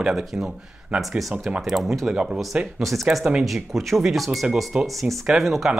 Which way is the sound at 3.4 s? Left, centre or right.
Centre.